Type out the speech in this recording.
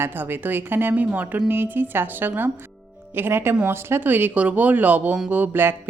হবে। তো এখানে আমি মটন নিয়েছি 400 গ্রাম। এখানে একটা মশলা তৈরি করব, লবঙ্গ, ব্ল্যাক।